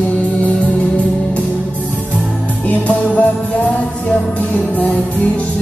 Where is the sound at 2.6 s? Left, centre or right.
Left.